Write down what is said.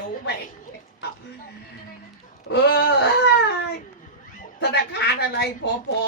แม่ง เอ้ย ธนาคารอะไรพอพอ